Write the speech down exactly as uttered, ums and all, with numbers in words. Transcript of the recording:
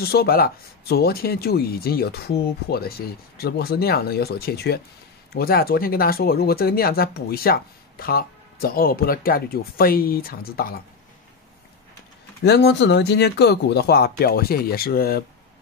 说白了，昨天就已经有突破的嫌疑，只不过是量能有所欠缺。我在昨天跟大家说过，如果这个量再补一下，它走二波的概率就非常之大了。人工智能今天个股的话表现也是。